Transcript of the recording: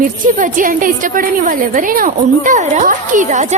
మిర్చి బజ్జీ అంటే ఇష్టపడని వాళ్ళు ఎవరైనా ఉంటారా? కి రాజా.